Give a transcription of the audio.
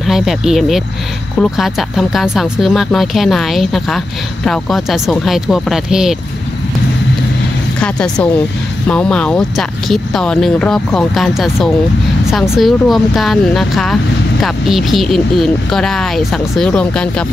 ให้แบบ EMS คุณลูกค้าจะทำการสั่งซื้อมากน้อยแค่ไหนนะคะ เราก็จะส่งให้ทั่วประเทศ ค่าจะส่งเหมาเหมาจะคิดต่อหนึ่งรอบของการจัดส่ง สั่งซื้อรวมกันนะคะ กับ EP อื่นๆ ก็ได้ สั่งซื้อรวมกันกับ